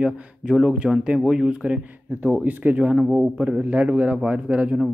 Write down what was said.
या जो लोग जानते हैं वो यूज़ करें। तो इसके जो है ना वो ऊपर लेड वगैरह वायर वगैरह जो है ना।